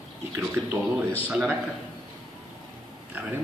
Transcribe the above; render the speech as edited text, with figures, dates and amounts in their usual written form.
Y creo que todo es alaraca. Ya veremos.